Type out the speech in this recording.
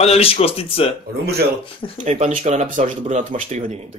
Pane Liško, styď se. On umřel. Ej, pan Liško ale napísal, že to bude na tom až 4 hodiny.